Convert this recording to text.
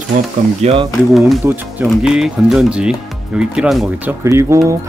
종합감기약, 그리고 온도 측정기, 건전지 여기 끼라는 거겠죠? 그리고